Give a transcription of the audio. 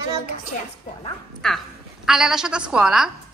C'è a scuola. Ah, l'hai lasciata a scuola?